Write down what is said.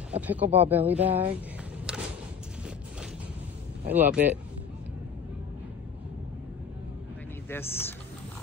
A pickleball belly bag. I love it. I need this.